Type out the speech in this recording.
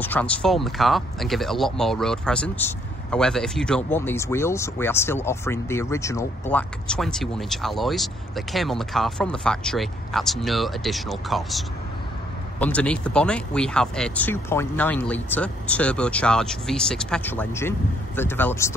Transform the car and give it a lot more road presence. However, if you don't want these wheels, we are still offering the original black 21-inch alloys that came on the car from the factory at no additional cost. Underneath the bonnet, we have a 2.9 litre turbocharged V6 petrol engine that develops